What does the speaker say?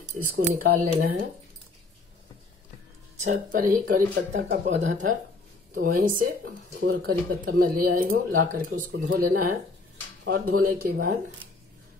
इसको निकाल लेना है। छत पर ही करी पत्ता का पौधा था तो वहीं से करी पत्ता मैं ले आई हूँ। ला करके उसको धो लेना है और धोने के बाद।